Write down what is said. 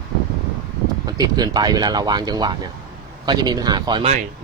มันติดเกินไปเวลาเราวางจังหวะเนี่ย ก็จะมีปัญหาคอยไหม้